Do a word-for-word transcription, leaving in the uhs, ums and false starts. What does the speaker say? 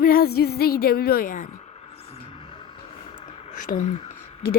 Biraz yüzde gidebiliyor yani. Şuradan.